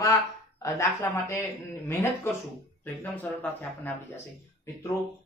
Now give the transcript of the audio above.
દાખલા માટે મહેનત કરશું તો એકદમ સરળતાથી આપણને આવડી જશે મિત્રો.